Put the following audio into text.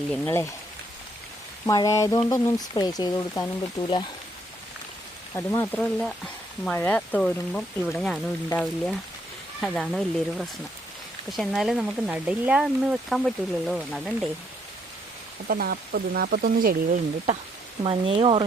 ശല്യങ്ങളെ. മഴ ആയതുകൊണ്ടൊന്നും സ്പ്രേ ചെയ്ത് കൊടുക്കാനും പറ്റൂല. അതുമാത്രമല്ല, മഴ തോരുമ്പം ഇവിടെ ഞാനും ഉണ്ടാവില്ല. അതാണ് വലിയൊരു പ്രശ്നം. പക്ഷെ എന്നാലും നമുക്ക് നടില്ല എന്ന് വെക്കാൻ പറ്റൂലല്ലോ, നടണ്ടേ. അപ്പോൾ 40-41 ചെടികളുണ്ട് കേട്ടോ. മഞ്ഞയും ഓറഞ്ചും.